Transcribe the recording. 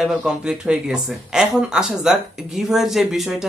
Complete হয়ে গিয়েছে। এখন আসা যাক গিভওয়ের যে বিষয়টা।